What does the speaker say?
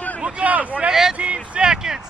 We'll go 17 seconds.